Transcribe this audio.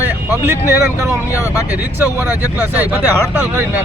પબ્લિકને હેરાન કરવામાં નહીં આવે. બાકી રિક્ષાવાળા જેટલા છે એ બધા હડતાલ કરી નાખે.